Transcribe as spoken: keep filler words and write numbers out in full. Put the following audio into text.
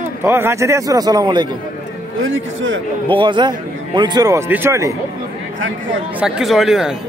Tog'a, qancha deyapsiz? Assalomu alaykum. o'n ikki so'rab. Bo'g'oza o'n ikki so'rayapsiz. Necha oylik? sakkiz oylik. sakkiz oylik.